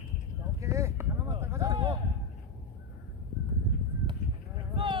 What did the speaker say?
자, 오케이. 하나만 딱 하자고.